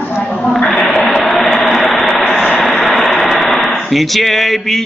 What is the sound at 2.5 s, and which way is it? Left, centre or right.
Vehicle, centre.